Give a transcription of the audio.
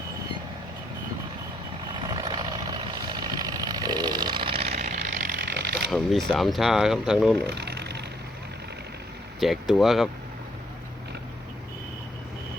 โอ้ มีสามช่าครับทางโน้น แจกตั๋วครับ